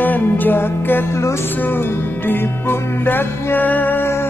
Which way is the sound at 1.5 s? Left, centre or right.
Left.